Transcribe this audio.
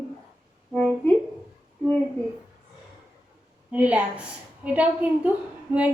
19, 20। Relax. এটাও কিন্তু।